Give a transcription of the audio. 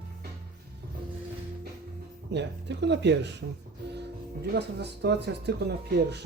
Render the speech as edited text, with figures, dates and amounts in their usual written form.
Nie, tylko na pierwszym. Dziwna ta sytuacja jest tylko na pierwszym.